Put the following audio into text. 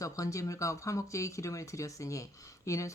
번제물과 화목제의 기름을 드렸으니 이는.